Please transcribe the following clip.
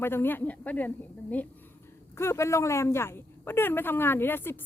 ไปตรงเนี้ยเนี่ยป้าเดือนเห็นตรงนี้ คือเป็นโรงแรมใหญ่ป้าเดือนไปทำงานอยู่เนี่ย